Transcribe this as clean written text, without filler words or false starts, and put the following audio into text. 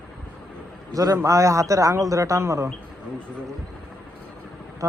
জোরে হাতের আঙুল ধরে টান মারো। আঙুল সোজা করো।